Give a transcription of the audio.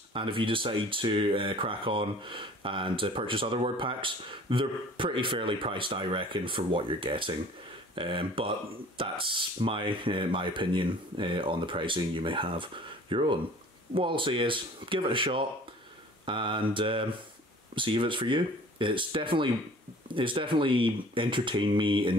And if you decide to crack on and purchase other WordPaks, they're pretty fairly priced, I reckon, for what you're getting. But that's my opinion on the pricing. You may have your own. What I'll say is, give it a shot and see if it's for you. It's definitely entertained me in